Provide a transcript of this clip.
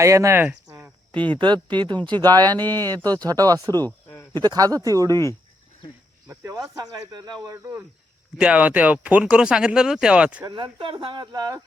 आहे ना ती इथं, ती तुमची गाय आणि तो छोटा वासरू इथं खात होती उडवी. मग तेव्हाच सांगायचं ना वरडून. त्या त्या फोन करून सांगितलं ना तेव्हाच. त्या नंतर सांगितलं.